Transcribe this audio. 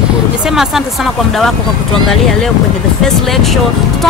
Nisema asante sana kwa muda wako kwa kutuangalia leo kwenye The First Lady Show.